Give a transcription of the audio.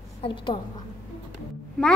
البطاقة. ما.